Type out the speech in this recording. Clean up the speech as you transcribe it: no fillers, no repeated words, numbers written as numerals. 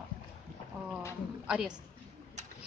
арест.